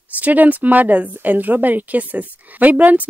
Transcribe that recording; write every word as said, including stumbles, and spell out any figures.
Student murders and robbery cases. Vibrant.